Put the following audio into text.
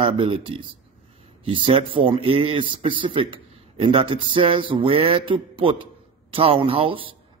Liabilities. He said Form A is specific in that it says where to put townhouse